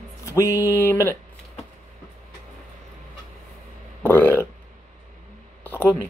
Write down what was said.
3 minutes. Excuse me.